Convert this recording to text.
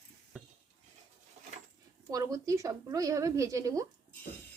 পরবর্তী সবগুলো এভাবে ভেজে নেব।